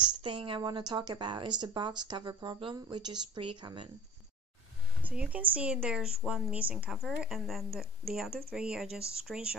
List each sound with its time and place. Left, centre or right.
0.0 s a woman's voice: centre
5.0 s a woman's voice: centre